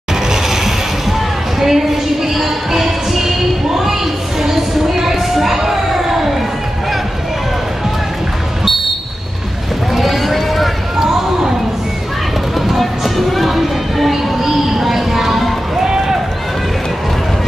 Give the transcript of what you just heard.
Creator Machine picking up 15 points for the Schoolyard Scrappers. It is almost a 200-point lead right now.